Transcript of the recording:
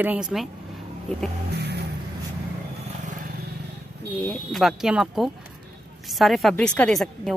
रहे हैं इसमें। ये बाकी हम आपको सारे फैब्रिक्स का दे सकते हैं।